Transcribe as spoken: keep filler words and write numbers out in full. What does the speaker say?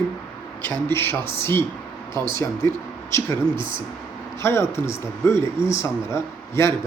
Kendi şahsi tavsiyemdir. Çıkarın gitsin. Hayatınızda böyle insanlara yer